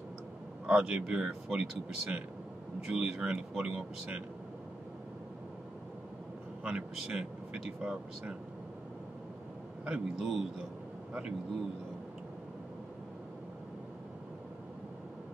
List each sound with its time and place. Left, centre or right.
0.7 s speech: centre
6.6 s speech: centre
9.8 s speech: centre